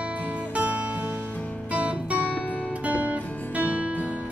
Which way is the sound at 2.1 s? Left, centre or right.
Left.